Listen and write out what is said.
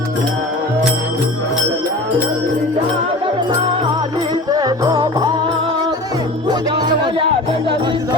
उधळल्या गगनी.